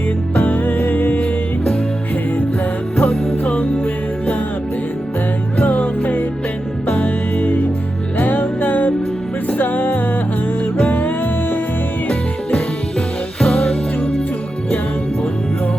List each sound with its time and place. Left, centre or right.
0.3 s music: left
3.0 s music: left
5.5 s music: left
10.8 s music: left
13.4 s music: left